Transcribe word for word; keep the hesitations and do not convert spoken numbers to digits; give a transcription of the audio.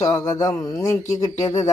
സ്വാഗതം. ഇന്ന് എനിക്ക് കിട്ടിയത്.